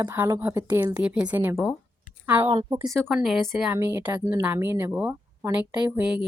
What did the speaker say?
ভালোভাবে তেল দিয়ে ভেজে নেব। আর অল্প কিছুক্ষণ নেড়েচেড়ে আমি এটা কিন্তু নামিয়ে নেব। অনেকটাই হয়ে।